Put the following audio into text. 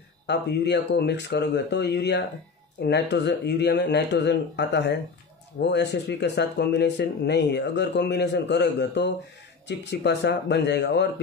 आप यूरिया को मिक्स करोगे तो यूरिया में नाइट्रोजन आता है, वो एसएसपी के साथ कॉम्बिनेशन नहीं है। अगर कॉम्बिनेशन करोगे तो चिपचिपा सा बन जाएगा और।